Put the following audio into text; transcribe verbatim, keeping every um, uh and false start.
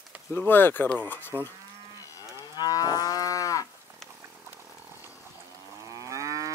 Любая корова. Смотри.